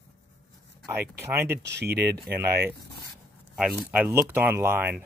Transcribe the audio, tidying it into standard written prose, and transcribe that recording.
I kind of cheated and I looked online.